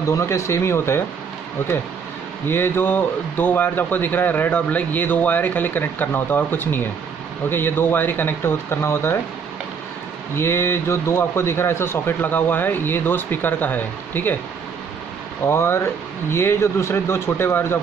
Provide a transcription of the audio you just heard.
दोनों के सेम ही होते हैं। ओके, ये जो दो वायर जो आपको दिख रहा है रेड और ब्लैक, ये दो वायर ही खाली कनेक्ट करना होता है और कुछ नहीं है। ओके, ये दो वायर ही कनेक्ट करना होता है। ये जो दो आपको दिख रहा है ऐसा सॉकेट लगा हुआ है, ये दो स्पीकर का है, ठीक है। और ये जो दूसरे दो छोटे वायर जो